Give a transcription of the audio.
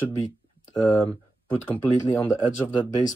Should be put completely on the edge of that base.